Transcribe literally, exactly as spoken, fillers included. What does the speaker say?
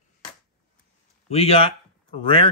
We got rare.